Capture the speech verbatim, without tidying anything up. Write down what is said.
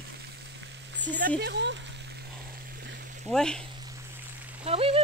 Si, si. Ouais. Ah oui, oui.